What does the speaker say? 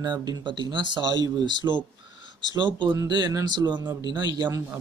அப்படின்னு பார்த்தீங்கன்னா சாய்வு, ஸ்லோப். ஸ்லோப் வந்து என்னன்னு சொல்லுவாங்க அப்படின்னா எம்.